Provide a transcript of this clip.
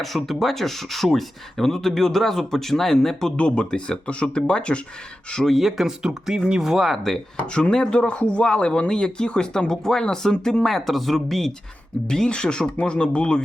Що ти бачиш щось, і воно тобі одразу починає не подобатися. То, що ти бачиш, що є конструктивні вади, що не дорахували вони якихось там буквально сантиметр зробіть більше, щоб можна було.